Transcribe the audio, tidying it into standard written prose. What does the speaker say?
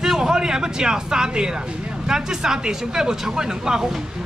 这我好你还欲食三块啦，但这三块上盖无超过200块。